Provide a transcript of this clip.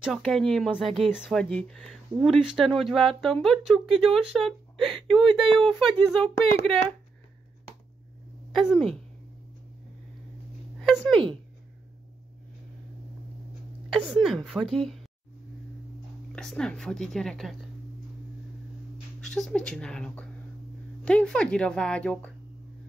Csak enyém az egész fagyi. Úristen, hogy vártam, bontsuk ki gyorsan. Júj, de jó, fagyizok végre. Ez mi? Ez mi? Ez nem fagyi. Ez nem fagyi, gyerekek. Most ezt mit csinálok? De én fagyira vágyok.